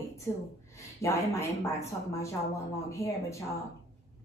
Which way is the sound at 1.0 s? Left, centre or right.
Centre.